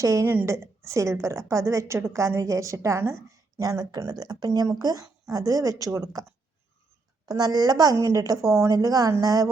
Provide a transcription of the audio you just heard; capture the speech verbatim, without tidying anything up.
Chain ഉണ്ട് silver. അപ്പോൾ അത് വെച്ചെടുക്കാമെന്ന് വിചാരിച്ചിട്ടാണ് ഞാൻ നിൽക്കുന്നത്. അപ്പം ഇനി നമുക്ക് അത് വെച്ച് കൊടുക്കാം. അപ്പം നല്ല ഭംഗിയുണ്ട് കേട്ടോ ഫോണിൽ കാണുന്ന.